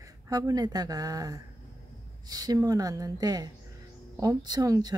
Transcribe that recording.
화분에다가 심어 놨는데 엄청